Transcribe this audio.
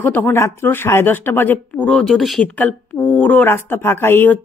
তখন রাত্র 10:30 বাজে, পুরো যেহেতু শীতকাল পুরো রাস্তা ফাঁকা। এই।